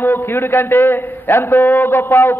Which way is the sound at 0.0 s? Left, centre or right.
Left.